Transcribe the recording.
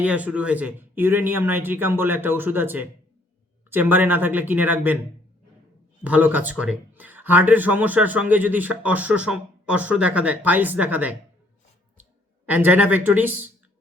শুরু হয়েছে, uranium nitricum বলে একটা ওষুধ আছে, চেম্বারে না থাকলে কিনে রাখবেন, ভালো কাজ করে। হার্টের সমস্যার সঙ্গে যদি অশ্ব দেখা দেয়, পাইলস দেখা দেয়, অ্যানজাইনা পেক্টোরিস।